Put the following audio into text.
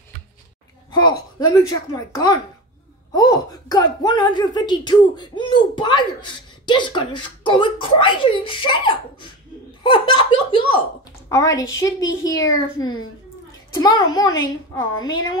Oh, let me check my gun. Oh, got 152 new buyers. This gun is going crazy in sales. All right, it should be here tomorrow morning. Oh, man, I